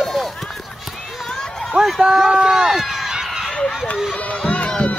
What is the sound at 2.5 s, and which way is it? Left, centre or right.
Speech, centre.